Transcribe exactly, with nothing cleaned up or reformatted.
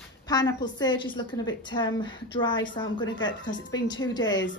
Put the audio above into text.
Pineapple sage is looking a bit um, dry, so I'm gonna get, because it's been two days.